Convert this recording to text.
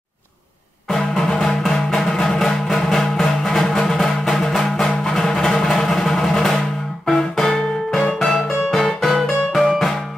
(no speech)